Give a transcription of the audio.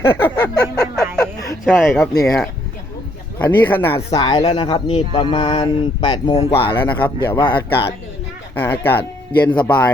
ไม่ไหว ใช่ครับนี่ฮะ อันนี้ขนาดสายแล้วนะครับ นี่ประมาณ8โมงกว่าแล้วนะครับ เดี๋ยวว่าอากาศเย็นสบาย